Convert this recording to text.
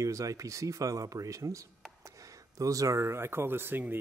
Is IPC file operations. Those are, I call this thing the